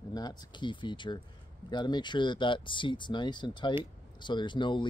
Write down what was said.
And that's a key feature. You've got to make sure that that seat's nice and tight so there's no